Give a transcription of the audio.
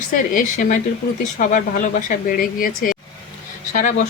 এই সেমাইটির প্রতি সবার ভালোবাসা বেড়ে গিয়েছে। সারা বছর।